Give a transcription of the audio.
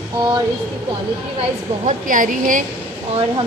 और इसकी quality wise बहुत प्यारी है। और हम।